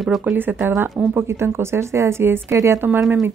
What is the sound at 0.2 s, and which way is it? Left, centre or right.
A woman's voice, right.